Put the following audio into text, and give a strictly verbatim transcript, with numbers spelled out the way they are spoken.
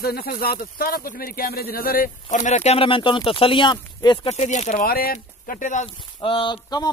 نسل ذات، سارا کجھ میری کیمرے دی نظر ہے اور میرا کیمرہ مین تہانوں تسلیاں اس کٹے دیاں کروا رہیا ہے۔ کٹے دا کواں۔